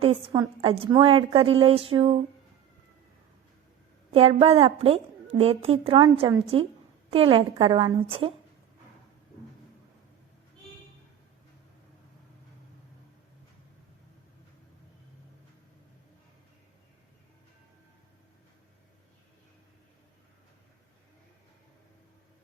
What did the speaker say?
Teaspoon અજમો add કરી લઈશું. ત્યારબાદ આપણે 2થી 3 ચમચી તેલ એડ કરવાનું છે.